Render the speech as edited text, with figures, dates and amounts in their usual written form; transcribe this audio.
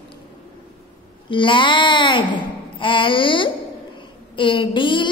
Lad, L A D.